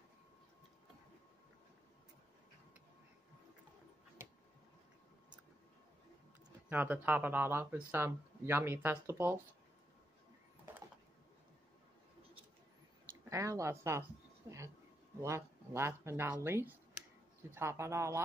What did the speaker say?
Now to top it all off with some yummy Feastables. And last but not least, to top it all